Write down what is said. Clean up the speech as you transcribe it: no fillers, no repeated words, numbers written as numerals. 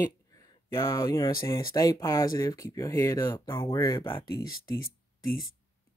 Y'all, you know what I'm saying? Stay positive. Keep your head up. Don't worry about these.